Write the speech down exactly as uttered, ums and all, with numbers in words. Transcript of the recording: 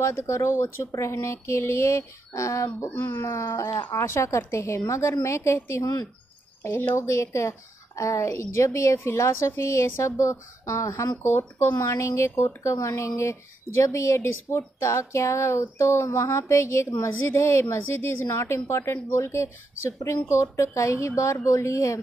करो, वो चुप रहने के लिए आशा करते हैं। मगर मैं कहती हूँ, ये लोग एक जब ये फ़िलासफ़ी ये सब हम कोर्ट को मानेंगे, कोर्ट को मानेंगे। जब ये डिस्प्यूट था क्या, तो वहाँ पे ये मस्जिद है, मस्जिद is not important बोल के सुप्रीम कोर्ट कई बार बोली है।